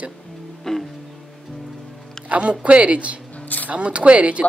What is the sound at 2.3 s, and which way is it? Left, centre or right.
A woman's voice, right.